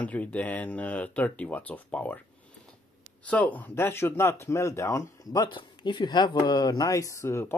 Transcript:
130 watts of power. So that should not melt down, but if you have a nice